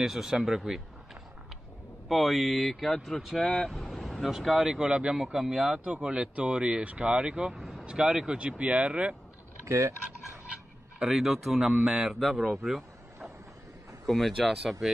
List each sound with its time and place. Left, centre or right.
0.0 s speech: centre
2.0 s speech: centre
3.3 s speech: centre
3.7 s vehicle: centre
4.3 s speech: centre
9.7 s a sound: right
11.0 s speech: centre